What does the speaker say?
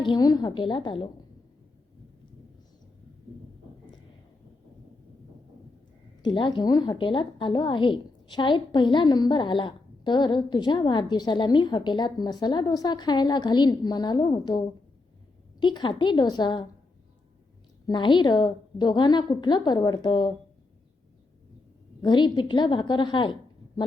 घेऊन हॉटेलात आलो. तिला घेऊन हॉटेलात आलो आहे. शाळेत पहिला नंबर आला तर तुझ्या वाढदिवसाला मी हॉटेलात मसाला डोसा खायला घालीन म्हणालो होतो. ती खाते डोसा? नाही रं, दोघांना कुठलं परवडतं? घरी पिठलं भाकर हाय.